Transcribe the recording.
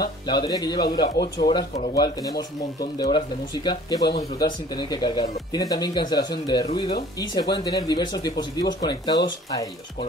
La batería que lleva dura 8 horas, con lo cual tenemos un montón de horas de música que podemos disfrutar sin tener que cargarlo. Tiene también cancelación de ruido y se pueden tener diversos dispositivos conectados a ellos, con lo